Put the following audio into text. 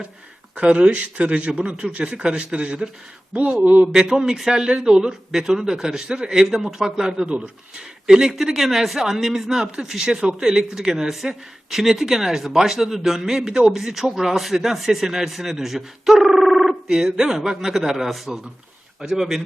Karıştırıcı. Bunun Türkçesi karıştırıcıdır. Bu beton mikserleri de olur. Betonu da karıştırır. Evde, mutfaklarda da olur. Elektrik enerjisi, annemiz ne yaptı? Fişe soktu elektrik enerjisi. Kinetik enerjisi başladı dönmeye. Bir de o bizi çok rahatsız eden ses enerjisine dönüşüyor. Tırrrr diye, değil mi? Bak ne kadar rahatsız oldum. Acaba benim